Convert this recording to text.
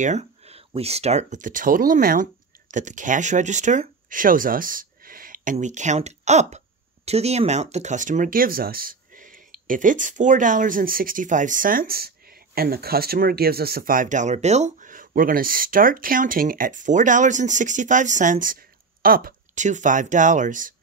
Here, we start with the total amount that the cash register shows us, and we count up to the amount the customer gives us. If it's $4.65 and the customer gives us a $5 bill, we're going to start counting at $4.65 up to $5.